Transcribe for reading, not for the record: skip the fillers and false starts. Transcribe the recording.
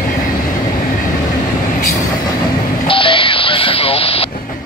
Medical.